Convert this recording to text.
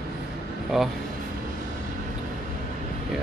Oh. Yeah.